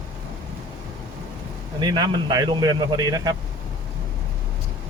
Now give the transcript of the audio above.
อันนี้น้ำมันไหลลงเนินมาพอดีนะครับ